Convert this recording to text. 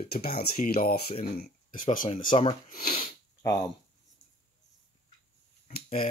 To bounce heat off, and especially in the summer.